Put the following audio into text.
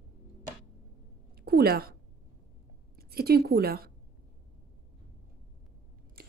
Couleur. C'est une couleur.